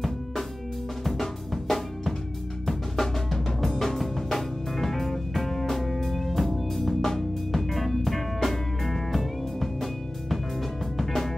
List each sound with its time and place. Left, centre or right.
1.0 s drum: centre
3.9 s music: centre
11.0 s music: centre